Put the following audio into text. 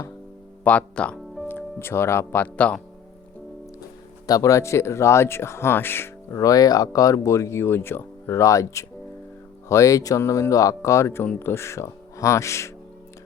পাতা, ঝরা পাতা। তারপর আছে রাজহাঁস, রয়ে আকার বর্গীয় জ, রাজ, হয়ে চন্দ্রবিন্দু আকার যন্তস্ব, হাঁস।